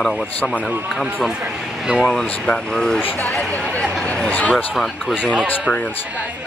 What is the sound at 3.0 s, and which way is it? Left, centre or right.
Speech, left.